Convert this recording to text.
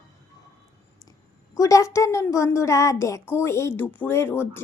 Good afternoon বন্ধুরা, দেখো এই দুপুরের রোদ্রে।